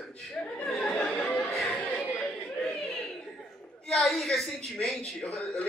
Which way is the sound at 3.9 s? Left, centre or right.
Centre.